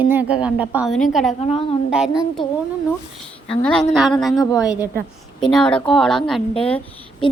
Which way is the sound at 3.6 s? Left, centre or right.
Centre.